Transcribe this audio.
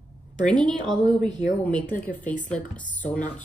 Bringing it all the way over here will make like your face look so not